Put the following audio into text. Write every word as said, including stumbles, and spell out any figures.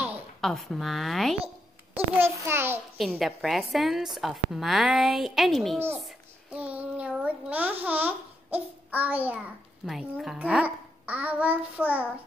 Of my In the presence of my enemies. You anoint my head with oil. My cup overflows.